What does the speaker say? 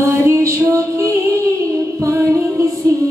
बारिशों की पानी सी।